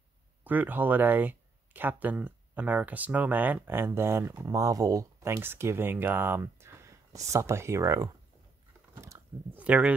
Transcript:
Groot Holiday, Captain America Snowman, and then Marvel Thanksgiving Supper Hero. There